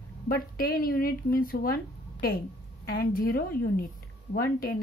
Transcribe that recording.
But 10 unit means 1 10 and 0 unit. 1 10.